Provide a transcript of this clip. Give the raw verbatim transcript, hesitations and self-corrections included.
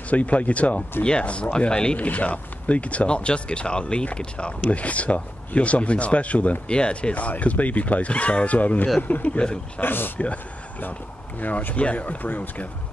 So you play guitar? Yeah. Yes, I play lead guitar. Lead guitar. Not just guitar, lead guitar. Lead guitar. You're something guitar. Special then. Yeah, it is. Because B B plays guitar as well, doesn't he? Yeah. Rhythm guitar. Oh, Yeah. God. Yeah. Yeah, I should bring it, I bring it all together.